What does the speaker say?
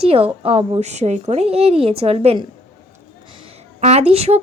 অবশ্যই করে এড়িয়ে চলবেন। আদিশক্তি।